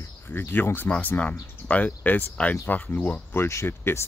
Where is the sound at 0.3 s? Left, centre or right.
Left.